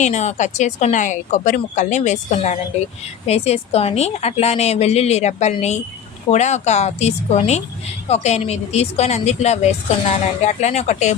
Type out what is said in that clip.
నేను కట్ చేసుకున్న కొబ్బరి ముక్కల్ని వేసుకున్నానండి. వేసేసుకొని అట్లానే వెల్లుల్లి రెబ్బల్ని కూడా ఒక తీసుకొని ఒక 8 తీసుకొని అందుట్లో వేసుకున్నానండి. అట్లానే ఒక.